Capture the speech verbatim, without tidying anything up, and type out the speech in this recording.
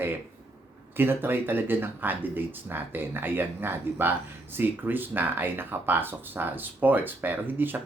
Kinatry talaga ng candidates natin. Ayan nga, di ba? Si Krishna ay nakapasok sa sports pero hindi siya.